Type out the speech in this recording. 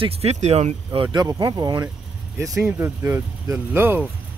650 on double pumper on it, it seems to love.